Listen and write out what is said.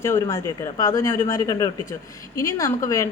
ഒരുമാതിരി വെക്കണം. അപ്പോൾ അത് ഞാൻ ഒരുമാതിരി കണ്ട് ഒട്ടിച്ചു. ഇനി നമുക്ക് വേണ്ട.